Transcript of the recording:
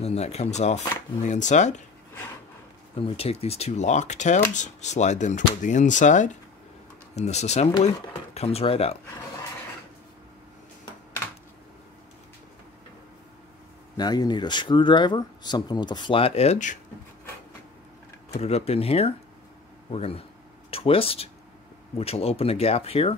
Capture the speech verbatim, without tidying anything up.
Then that comes off on the inside. Then we take these two lock tabs, slide them toward the inside, and this assembly comes right out. Now you need a screwdriver, something with a flat edge. Put it up in here. We're gonna twist, which will open a gap here.